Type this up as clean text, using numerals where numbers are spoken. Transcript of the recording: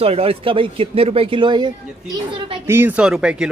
और इसका भाई कितने रुपए किलो है ये? 300 रुपए किलो। 300 रुपए किलो।